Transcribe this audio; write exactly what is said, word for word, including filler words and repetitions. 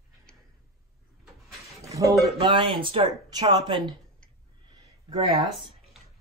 Hold it by and start chopping grass.